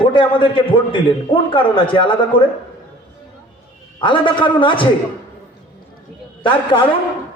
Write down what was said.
ভোটে আমাদেরকে ভোট দিলেন, কোন কারণ আছে আলাদা করে? আলাদা কারণ আছে। তার কারণ